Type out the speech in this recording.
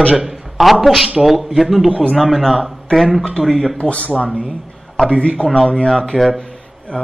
Takže apoštol jednoducho znamená ten, ktorý je poslaný, aby vykonal nejaké